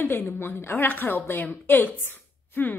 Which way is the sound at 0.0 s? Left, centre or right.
Left.